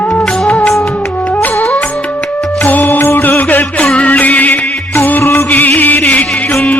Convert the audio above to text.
കൂടുകൾക്കുള്ളിൽ കുറുകിയിരിക്കും.